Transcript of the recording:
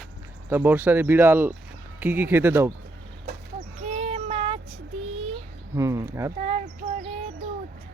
তা বর্ষার এই বিড়াল কি কি খেতে দাও? ওকে মাছ দিই। আর তারপরে দুধ।